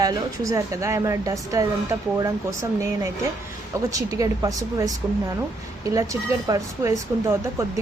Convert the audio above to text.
చూసారు కదా, ఏమైనా డస్ట్ అదంతా పోవడం కోసం నేనైతే ఒక చిటికెడు పసుపు వేసుకుంటున్నాను. ఇలా చిటికెడు పసుపు వేసుకున్న తర్వాత కొద్దిగా.